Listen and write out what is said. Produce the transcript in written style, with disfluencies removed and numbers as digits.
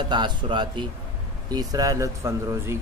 तासुराती, तीसरा है लुत्फ़ अंदोज़ी।